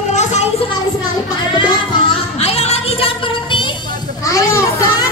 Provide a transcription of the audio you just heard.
Rasain sekali-sekali pakai bedak, Kak. Ayo lagi, jangan berhenti. Ayo.